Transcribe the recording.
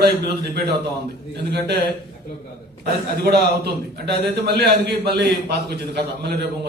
ఇప్పుడు ఈరోజు డిబేట్ అవుతా ఉంది. ఎందుకంటే అది కూడా అవుతుంది. అంటే అదైతే మళ్ళీ ఆయనకి మళ్ళీ పాతకొచ్చింది కదా, మళ్ళీ రేపు.